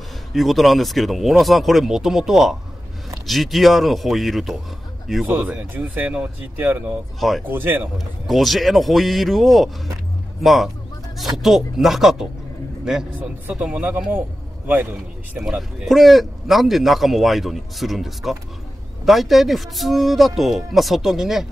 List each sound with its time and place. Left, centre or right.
0.3 s speech: centre
5.4 s speech: centre
7.2 s speech: centre
7.4 s speech: right
8.3 s speech: centre
15.3 s speech: centre